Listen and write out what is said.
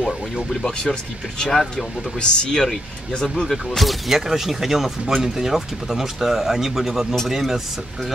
У него были боксерские перчатки, он был такой серый. Я забыл, как его зовут. Я, короче, не ходил на футбольные тренировки, потому что они были в одно время с